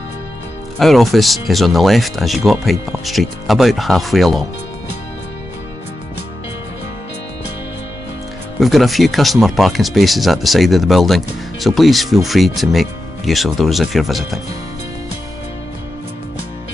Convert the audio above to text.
Our office is on the left as you go up Hyde Park Street, about halfway along. We've got a few customer parking spaces at the side of the building, so please feel free to make use of those if you're visiting.